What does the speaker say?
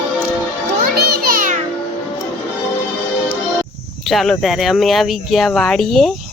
ચાલો ત્યારે અમે આવી ગયા વાડીએ.